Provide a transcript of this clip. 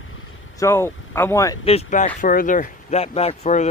So I want this back further, that back further.